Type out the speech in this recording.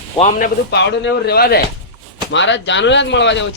કોમ ને બધું પાવડું ને એવું રેવા દે, મારા જાનુને જ મળવા જવું છે.